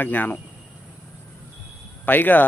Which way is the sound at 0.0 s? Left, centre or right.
Left.